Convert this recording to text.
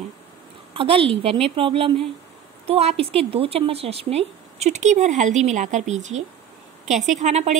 अगर लीवर में प्रॉब्लम है तो आप इसके 2 चम्मच रस में चुटकी भर हल्दी मिलाकर पीजिए। कैसे खाना पड़ेगा?